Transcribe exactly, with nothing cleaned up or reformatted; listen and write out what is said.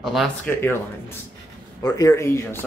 Alaska Airlines. Or Air Asia, sorry.